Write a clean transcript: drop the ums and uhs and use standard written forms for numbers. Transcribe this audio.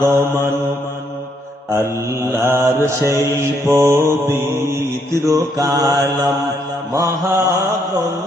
আগমন। আল্লাহর সেই পবিত্র কালাম মহাগ্রন্থ।